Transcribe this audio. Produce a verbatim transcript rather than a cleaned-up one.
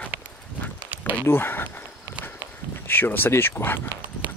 Пойду еще раз речку.